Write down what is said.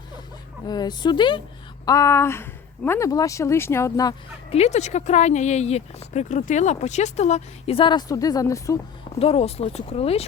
Сюди. А в мене була ще лишня одна кліточка крайня, я її прикрутила, почистила і зараз туди занесу дорослу цю кроличку.